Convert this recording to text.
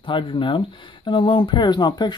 hydrogen atoms, and the lone pair is not pictured.